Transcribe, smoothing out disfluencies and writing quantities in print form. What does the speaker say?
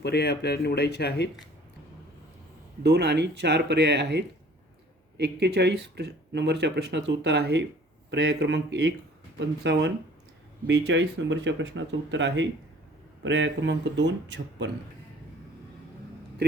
पर्याय आपल्याला निवडायचे आहेत. 2 आणि 4 पर्याय आहेत. 41 नंबरच्या प्रश्नाचं उत्तर आहे पर्याय क्रमांक 1 55. 42 नंबरच्या प्रश्नाचं उत्तर आहे पर्याय क्रमांक 2 56.